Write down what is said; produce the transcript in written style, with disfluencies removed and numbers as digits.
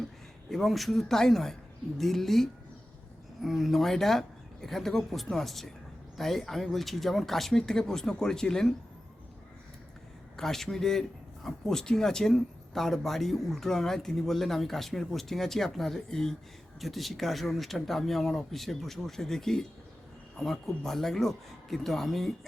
এবং শুধু তাই নয়, দিল্লি, নয়ডা, এখান থেকেও প্রশ্ন আসছে। তাই আমি বলছি, যেমন কাশ্মীর থেকে প্রশ্ন করেছিলেন, কাশ্মীরের পোস্টিং আছেন, তার বাড়ি উল্টোডাঙায়, তিনি বললেন আমি কাশ্মীরের পোস্টিং আছি, আপনার এই জ্যোতিষ শিক্ষার আসর অনুষ্ঠানটা আমি আমার অফিসে বসে বসে দেখি, আমার খুব ভালো লাগলো, কিন্তু আমি